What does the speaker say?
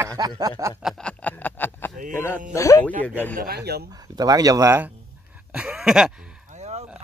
Cái đó đốt củi vừa gần. Bán giùm. Tao bán giùm hả?